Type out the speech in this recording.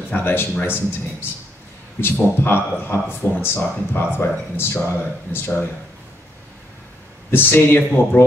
Foundation racing teams, which form part of the high-performance cycling pathway in Australia. The CDF more broadly.